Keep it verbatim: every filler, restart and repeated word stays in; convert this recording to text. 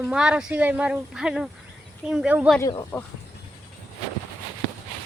મારો સિવાય મારો પપ્પાનો કેમ કે ઉભા રહ્યો.